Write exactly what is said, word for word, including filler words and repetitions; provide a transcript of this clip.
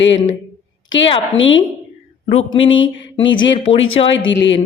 কে আপনি? রুক্মিণী নিজের পরিচয় দিলেন।